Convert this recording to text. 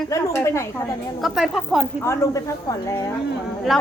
แล้วลุงไปไหนคะตอนนี้ลุง ก็ไปพักผ่อนที่ อ๋อลุงไปพักผ่อนแล้ว เรา